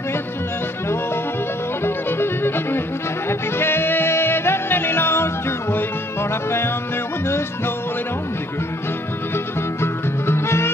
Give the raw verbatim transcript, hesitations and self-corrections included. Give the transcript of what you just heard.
In the snow. I blessed that happy day that Nellie lost her way, for I found her when the snow laid on the ground.